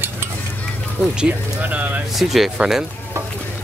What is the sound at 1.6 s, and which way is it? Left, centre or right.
Speech, right.